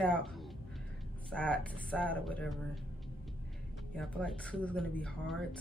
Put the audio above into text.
Out side to side or whatever. Yeah, I feel like two is gonna be hard.